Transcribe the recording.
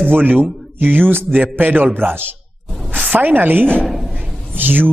Volume, you use the paddle brush. Finally, you